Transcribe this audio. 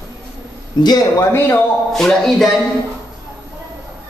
Ndiye wamino ula idan.